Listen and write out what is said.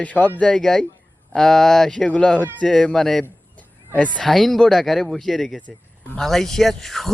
সব জায়গায় সেগুলো হচ্ছে মানে সাইনবোর্ড আকারে বসিয়ে রেখেছে। মালয়েশিয়ার।